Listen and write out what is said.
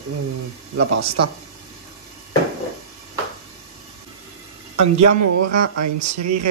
la pasta. Andiamo ora a inserire